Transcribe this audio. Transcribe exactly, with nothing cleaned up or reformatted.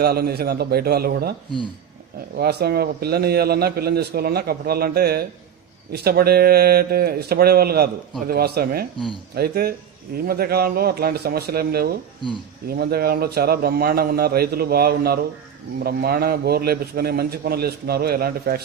ఆలోచన చేసే దాంట్లో బయట వాళ్ళు కూడా వాస్తవంగా ఒక పిల్లని ఇవ్వాలన్నా పిల్లని చేసుకోవాలన్నా కపటాలంటే ఇష్టపడే ఇష్టపడే వాళ్ళు కాదు, అది వాస్తవమే. అయితే ఈ మధ్య కాలంలో అట్లాంటి సమస్యలు ఏం లేవు. ఈ మధ్య కాలంలో చాలా బ్రహ్మాండంగా ఉన్నారు, రైతులు బాగున్నారు, బ్రహ్మాండంగా బోర్లు వేయించుకొని మంచి పనులు చేసుకున్నారు. ఎలాంటి ఫ్యాక్షన్.